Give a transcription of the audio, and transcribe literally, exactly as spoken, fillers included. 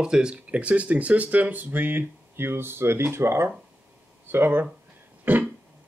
Of the existing systems, we use D two R server.